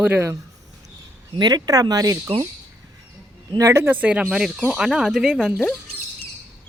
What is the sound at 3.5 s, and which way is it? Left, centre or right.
Speech, right.